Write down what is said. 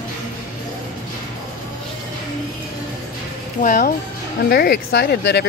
Well, I'm very excited that everybody.